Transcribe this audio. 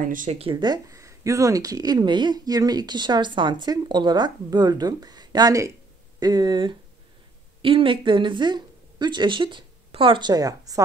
Aynı şekilde 112 ilmeği 22'şer santim olarak böldüm. Yani ilmeklerinizi 3 eşit parçaya.